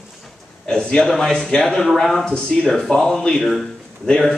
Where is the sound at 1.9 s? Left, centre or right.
Centre.